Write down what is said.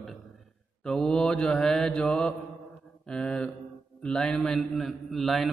तो वो जो है जो लाइन।